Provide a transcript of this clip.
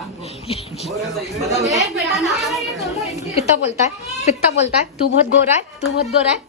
कितना बोलता है, कितना बोलता है, तू बहुत गोरा है, तू बहुत गोरा है।